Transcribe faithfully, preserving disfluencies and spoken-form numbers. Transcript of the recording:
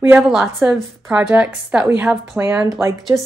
We have lots of projects that we have planned, like just